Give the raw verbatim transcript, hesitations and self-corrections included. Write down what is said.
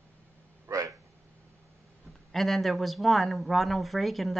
Right. And then there was one, Ronald Reagan,